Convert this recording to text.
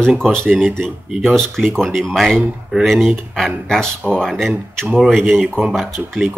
Doesn't cost anything. You just click on the mine Renec and that's all. And then tomorrow again you come back to click